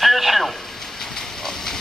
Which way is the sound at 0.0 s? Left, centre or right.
Centre.